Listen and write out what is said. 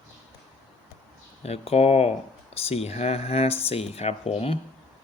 แล้วก็4554ครับผม